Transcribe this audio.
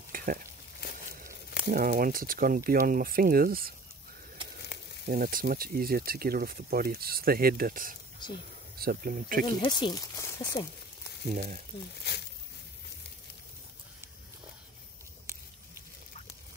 Okay. Now once it's gone beyond my fingers, then it's much easier to get it off the body. It's just the head that's so blooming tricky. Hissing. Hissing. No. Mm.